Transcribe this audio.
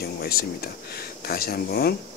경우가 있습니다. 다시 한번.